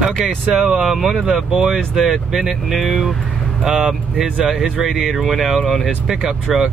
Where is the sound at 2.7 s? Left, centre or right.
Centre.